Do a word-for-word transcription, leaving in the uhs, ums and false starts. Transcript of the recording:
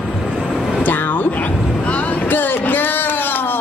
Down. Good girl.